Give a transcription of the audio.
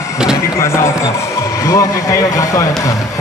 Подойдите, пожалуйста. Белов Михаил готовится.